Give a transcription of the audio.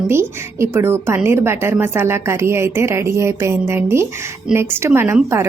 ఇప్పుడు paneer butter masala curry అయితే ready అయిపోయిందండి. నెక్స్ట్ మనం